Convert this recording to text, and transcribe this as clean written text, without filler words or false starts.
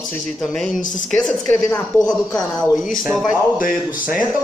Vocês aí também. Não se esqueça de inscrever na porra do canal aí, senão vai. Sentar o dedo, senta.